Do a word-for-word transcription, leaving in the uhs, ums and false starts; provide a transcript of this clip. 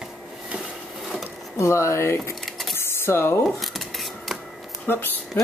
Like so. Whoops.